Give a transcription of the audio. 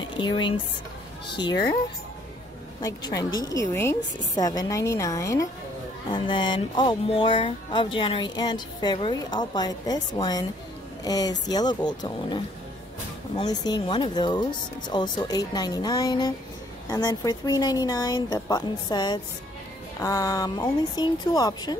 Earrings here, like trendy earrings, $7.99. And then, oh, more of January and February. I'll buy this one is yellow gold tone. I'm only seeing one of those. It's also $8.99. And then for $3.99, the button sets. Only seeing two options.